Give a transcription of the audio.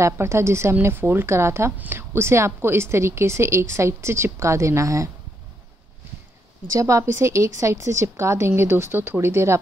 Wrapper था जिसे हमने फोल्ड करा था उसे आपको इस तरीके से एक साइड से चिपका देना है। जब आप इसे एक साइड से चिपका देंगे दोस्तों, थोड़ी देर।